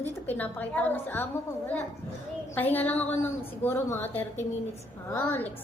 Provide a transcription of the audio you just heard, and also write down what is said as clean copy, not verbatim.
Dito, pinapakita ko na sa amo ko. Wala. Pahinga lang ako ng siguro mga 30 minutes pa. Like,